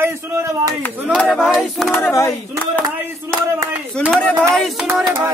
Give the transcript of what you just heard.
सुनो रे भाई, सुनो रे भाई, सुनो रे भाई, सुनो रे भाई, सुनो रे भाई, सुनो रे भाई, सुनो रे भाई।